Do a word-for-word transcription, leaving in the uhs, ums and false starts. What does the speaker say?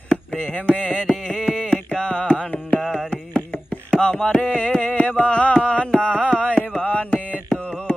প্রেমের কান্ডারি, আমারে বানায় বানে। তো।